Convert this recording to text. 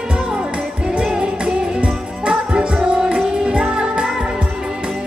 মনেতে রেখে পথ চলি।